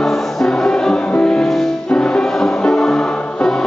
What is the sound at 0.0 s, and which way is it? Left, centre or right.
Music, centre.